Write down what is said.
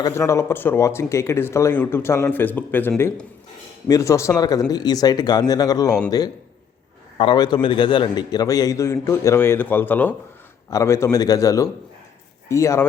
Nagarjuna developers, you're watching KK digital YouTube channel and Facebook page అండి. మీరు చూస్తున్నారు కదండి, ఈ సైట్ గాంధీనగర్లో ఉంది. 69 గజాలండి. 25 x 25 కొలతలో 69 గజాలు. ఈ 60.